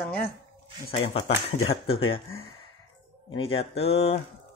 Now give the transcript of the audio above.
Ini sayang patah jatuh ya. Ini jatuh.